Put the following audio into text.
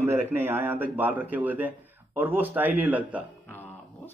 रखने, यहाँ यहाँ तक बाल रखे हुए थे और वो स्टाइल ही अलग था। हाँ, वो।